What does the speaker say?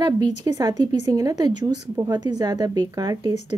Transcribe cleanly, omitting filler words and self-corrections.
आप बीज के साथ ही पीसेंगे ना तो जूस बहुत ही ज़्यादा बेकार टेस्ट।